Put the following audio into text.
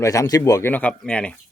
130บวกอยู่เนาะครับแม่นี่